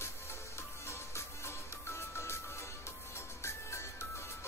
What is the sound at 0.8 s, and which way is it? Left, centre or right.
Music, left.